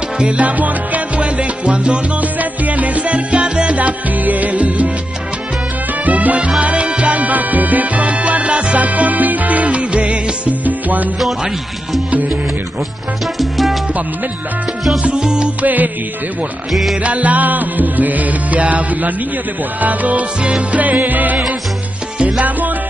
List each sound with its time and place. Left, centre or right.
0.2 s music: right
3.7 s music: right
6.0 s salsa music: right
6.6 s music: right
13.4 s music: centre
15.0 s music: centre
15.6 s music: right
17.0 s music: right